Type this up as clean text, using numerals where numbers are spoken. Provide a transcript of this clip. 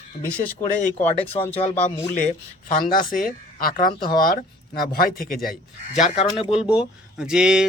বিশেষ করে এই কর্ডেক্স অঞ্চল বা মূলে ফাঙ্গাসে আক্রান্ত হওয়ার ভয় থেকে যায়। যার কারণে বলবো যে